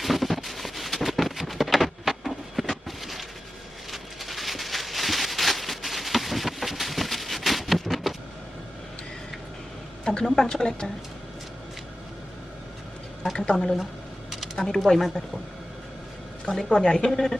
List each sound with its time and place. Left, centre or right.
0.0 s a sound: centre
10.1 s speech: centre
13.3 s a woman's voice: left
14.5 s speech: centre
16.6 s a woman's voice: left
17.1 s speech: centre